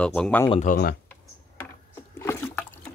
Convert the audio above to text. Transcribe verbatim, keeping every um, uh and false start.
Vẫn bắn bình thường nè.